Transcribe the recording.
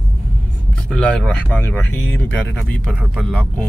बिस्मिल्लाहिर्रहमानिर्रहीम। प्यारे नबी पर हर पल लाखों।